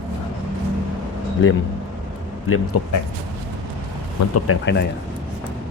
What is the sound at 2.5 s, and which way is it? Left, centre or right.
Speech, left.